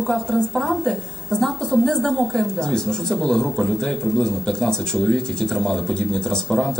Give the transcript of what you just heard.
Руках транспаранти з надписом «Не здамо КМДА». Звісно, що це була група людей, приблизно 15 чоловік, які тримали подібні транспаранти.